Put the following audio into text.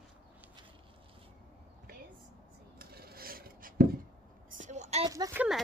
Is, so what I'd recommend.